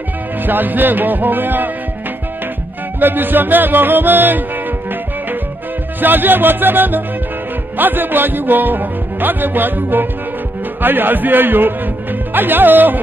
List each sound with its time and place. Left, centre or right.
0.5 s speech: right
3.0 s speech: right
5.9 s a man's voice: right